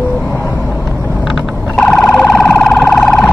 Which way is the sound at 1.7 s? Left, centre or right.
Centre.